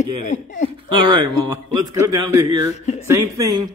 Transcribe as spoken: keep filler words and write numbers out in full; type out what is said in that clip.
Get it. All right, Mama. Let's go down to here. Same thing.